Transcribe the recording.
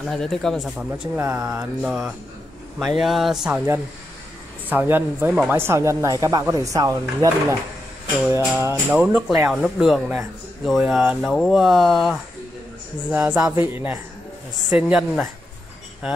Này giới thiệu các bạn sản phẩm đó chính là máy xào nhân. Xào nhân với mẫu máy xào nhân này các bạn có thể xào nhân này, rồi nấu nước lèo, nước đường này, rồi nấu gia vị này, sên nhân này.